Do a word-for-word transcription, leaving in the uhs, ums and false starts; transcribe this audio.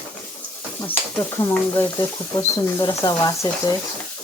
मस्त खमंग येतोय, खूपच सुंदर असा वास येतोय.